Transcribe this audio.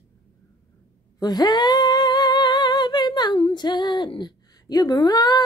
For every mountain you brought.